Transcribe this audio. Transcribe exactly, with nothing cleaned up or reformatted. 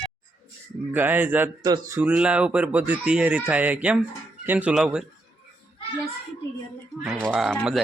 Guys, આજ તો ચૂલા ઉપર બધી તૈયારી થાય. કેમ કેમ ચૂલા ઉપર? વાહ, મજા.